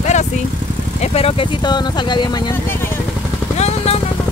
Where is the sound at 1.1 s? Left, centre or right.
Left.